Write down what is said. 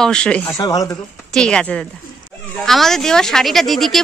অবশ্যই। আর সবাই ভালো থেকো। ঠিক আছে দাদা। আমাদের দেওয়া শাড়িটা দিদিকে।